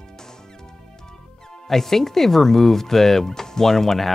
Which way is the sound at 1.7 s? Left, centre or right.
Centre.